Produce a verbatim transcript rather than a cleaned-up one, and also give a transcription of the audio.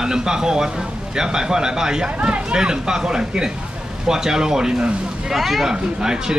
两百块我，两百块来肉鱼仔，买两百块来，紧来，我遮拢予恁啊，百七啊，来七。